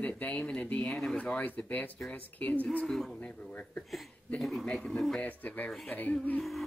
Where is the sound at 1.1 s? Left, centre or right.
Left.